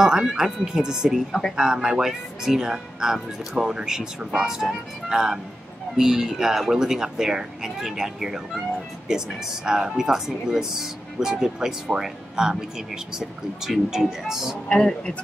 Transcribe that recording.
I'm from Kansas City. Okay. My wife, Zena, who's the co-owner, she's from Boston. We were living up there and came down here to open the business. We thought St. Louis was a good place for it. We came here specifically to do this. And it's